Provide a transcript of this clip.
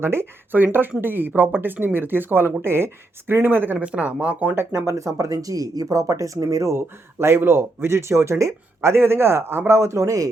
So interest ఉంటే ఈ ప్రాపర్టీస్ని మీరు తీసుకోవాలనుకుంటే స్క్రీన్ మీద కనిపిస్తున్న మా కాంటాక్ట్ నెంబర్ని సంప్రదించి ఈ ప్రాపర్టీస్ని మీరు లైవ్లో విజిట్ చేయవచ్చండి. అదేవిధంగా అమరావతిలోనే.